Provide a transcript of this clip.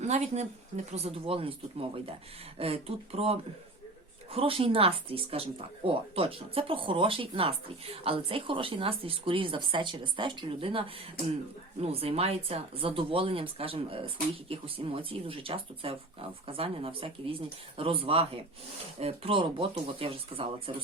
Навіть не про задоволеність тут мова йде. Тут про хороший настрій, скажімо так. О, точно, це про хороший настрій. Але цей хороший настрій, скоріш за все, через те, що людина ну, займається задоволенням, скажімо, своїх якихось емоцій. І дуже часто це вказання на всякі різні розваги. Про роботу, от я вже сказала, це.